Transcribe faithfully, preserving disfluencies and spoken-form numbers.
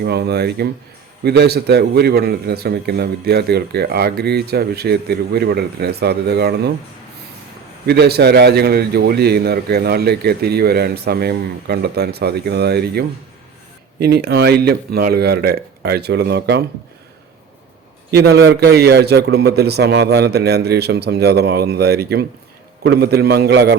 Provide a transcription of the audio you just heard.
ആവുന്നതായിരിക്കും. വിദേശത്തെ ഉപരിപഠനത്തിന് ശ്രമിക്കുന്ന വിദ്യാർത്ഥികൾക്ക് ആഗ്രഹിച്ച വിഷയത്തിൽ ഉപരിപഠനത്തിന് സാധ്യത കാണുന്നു. വിദേശ രാജ്യങ്ങളിൽ ജോലി ചെയ്യുന്നവർക്ക് നാട്ടിലേക്ക് തിരികെ വരാൻ സമയം കണ്ടെത്താൻ സാധിക്കുന്നതായിരിക്കും. ഇനി ആയില്യം നാളുകാരുടെ ആഴ്ചഫലം നോക്കാം. ഈ നാളുകാർക്ക് ഈ ആഴ്ച കുടുംബത്തിൽ സമാധാനത്തിന്റെ അന്തരീക്ഷം സംജാതമാകുന്നതായിരിക്കും. കുടുംബത്തിൽ മംഗളകർമ്മ.